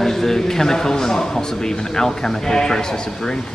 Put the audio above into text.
The chemical and possibly even alchemical process of brewing.